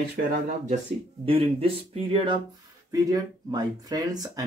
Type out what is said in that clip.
Next paragraph, just see. During this period my friends and